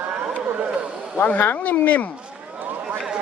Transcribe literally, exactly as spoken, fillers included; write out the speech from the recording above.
วางหางนิ่มๆ